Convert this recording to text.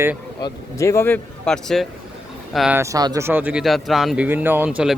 যেভাবে পারছে সাহায্য সহযোগিতা, ত্রাণ বিভিন্ন অঞ্চলে।